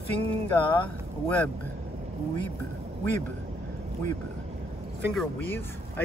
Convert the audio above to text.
Finger web, weeb, weeb, weeb. Finger weave?